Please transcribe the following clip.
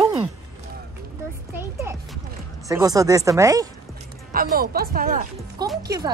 Um. Gostei desse. Você gostou desse também? Amor, posso falar? Como que vai?